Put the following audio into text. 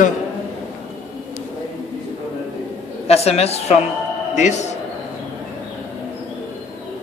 SMS from this.